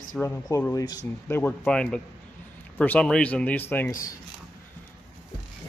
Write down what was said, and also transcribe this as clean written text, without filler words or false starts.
Running clover leaves, and they work fine, but for some reason these things,